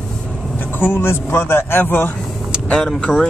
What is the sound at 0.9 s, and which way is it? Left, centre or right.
Speech, left.